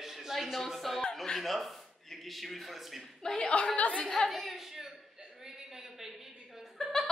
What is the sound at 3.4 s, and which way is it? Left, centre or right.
Speech, left.